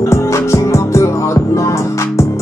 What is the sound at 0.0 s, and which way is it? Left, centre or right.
Music, left.